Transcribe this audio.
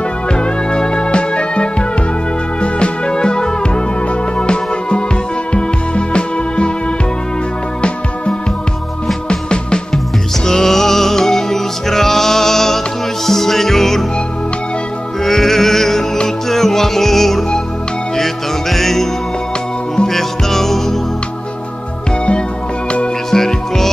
Estamos gratos, Senhor, pelo teu amor e também o perdão. Misericórdia.